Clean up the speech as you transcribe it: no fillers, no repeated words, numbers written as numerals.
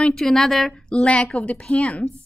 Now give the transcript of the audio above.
To another leg of the pants.